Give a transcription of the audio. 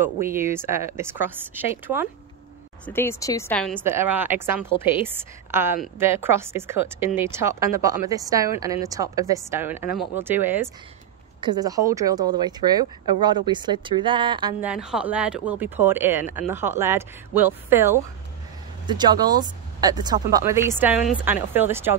But we use this cross-shaped one. So these two stones that are our example piece, the cross is cut in the top and the bottom of this stone and in the top of this stone. And then what we'll do is, because there's a hole drilled all the way through, a rod will be slid through there and then hot lead will be poured in, and the hot lead will fill the joggles at the top and bottom of these stones, and it'll fill this joggle.